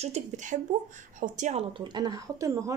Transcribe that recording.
بشرتك بتحبه حطيه على طول. أنا هحط النهارده.